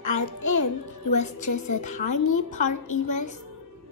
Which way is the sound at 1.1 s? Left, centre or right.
Left.